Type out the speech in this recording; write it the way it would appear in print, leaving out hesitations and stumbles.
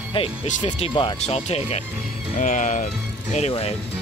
Hey, it's 50 bucks. I'll take it. Anyway.